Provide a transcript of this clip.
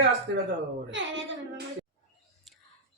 আসতে ব্যথা। হ্যাঁ।